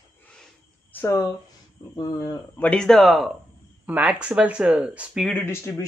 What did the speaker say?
So what is the Maxwell's speed distribution?